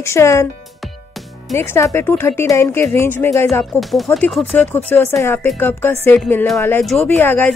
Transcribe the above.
Next यहाँ पे 239 के रेंज में गाइज आपको बहुत ही खूबसूरत खूबसूरत सा यहाँ पे कप का सेट मिलने वाला है। जो भी है गाइज।